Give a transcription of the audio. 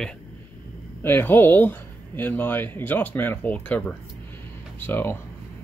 A hole in my exhaust manifold cover. So.